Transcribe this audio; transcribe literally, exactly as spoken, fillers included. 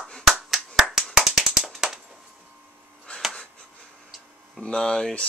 Nice.